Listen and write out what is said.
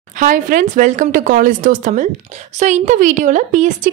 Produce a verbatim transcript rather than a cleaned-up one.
Hi friends, welcome to College Dost Tamil. So இந்த வீடியோவில் BST.